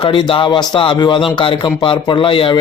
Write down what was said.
सकाळी 10 वाजता अभिवादन कार्यक्रम पार पडला. यावेळी.